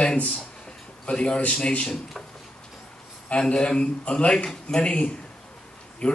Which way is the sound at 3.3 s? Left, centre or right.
Left.